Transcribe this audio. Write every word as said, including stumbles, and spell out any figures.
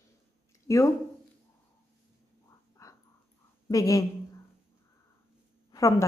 You begin from the